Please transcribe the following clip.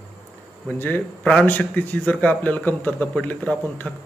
म्हणजे प्राणशक्तीची जर का आपल्याला कमतरता पडली तर आपण थकतो.